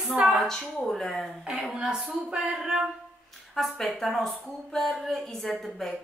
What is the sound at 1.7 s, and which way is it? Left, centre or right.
Speech, centre.